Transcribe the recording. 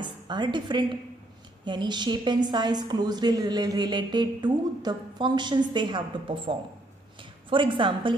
Are different. યાની shape and size closely related to the functions they have to perform. For example,